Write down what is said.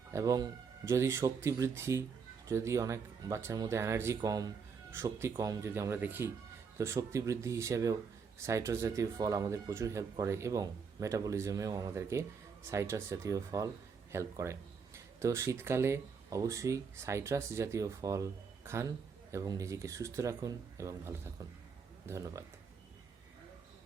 এবং যদি শক্তি বৃদ্ধি, যদি অনেক বাচ্চার মধ্যে এনার্জি কম, শক্তি কম যদি আমরা দেখি, তো শক্তি বৃদ্ধি হিসেবেও সাইট্রাস জাতীয় ফল আমাদের প্রচুর হেল্প করে এবং মেটাবলিজমেও আমাদেরকে সাইট্রাস জাতীয় ফল হেল্প করে। তো শীতকালে অবশ্যই সাইট্রাস জাতীয় ফল খান এবং নিজেকে সুস্থ রাখুন এবং ভালো থাকুন। ধন্যবাদ।